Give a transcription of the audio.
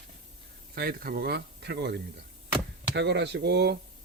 사이드 커버가 탈거가 됩니다. 탈거를 하시고.